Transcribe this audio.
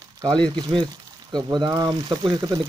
काली किशमिश, बादाम, सब कुछ इसके अंदर।